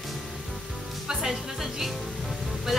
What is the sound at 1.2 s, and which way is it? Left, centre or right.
Speech, centre.